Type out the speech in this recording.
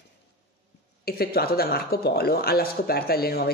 Effettuato da Marco Polo alla scoperta delle nuove